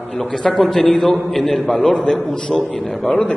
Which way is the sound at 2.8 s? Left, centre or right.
Centre.